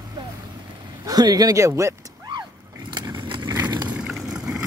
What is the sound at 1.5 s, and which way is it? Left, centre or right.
Speech, right.